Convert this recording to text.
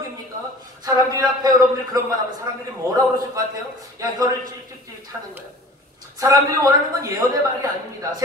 입니까? 사람들이 앞에 여러분들이 그런 말 하면 사람들이 뭐라고 그러실 것 같아요? 야, 혀를 찔찔찔 차는 거예요. 사람들이 원하는 건 예언의 말이 아닙니다.